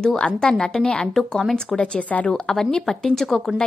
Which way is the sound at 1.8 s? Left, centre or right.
Left.